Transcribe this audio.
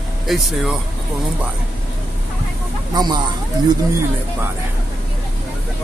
အိတ်စင်ရောအကုန်လုံးပါတယ်။နောက်မှအမျိုးသမီးတွေလည်းပါတယ်။